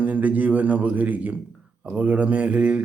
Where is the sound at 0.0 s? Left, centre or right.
Right.